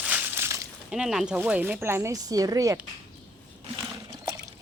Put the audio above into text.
ไอ้นั่นนันเฉวยไม่เป็นไรไม่ซีเรียส